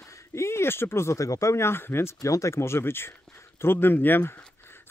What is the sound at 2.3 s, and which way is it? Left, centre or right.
Speech, left.